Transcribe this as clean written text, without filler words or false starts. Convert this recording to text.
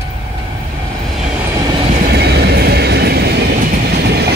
(no speech)